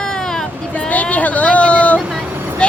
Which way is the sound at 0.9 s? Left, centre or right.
Left.